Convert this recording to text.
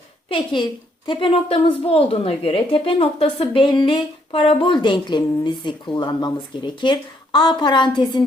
Peki tepe noktamız bu olduğuna göre tepe noktası belli parabol denklemimizi kullanmamız gerekir. A parantezinde.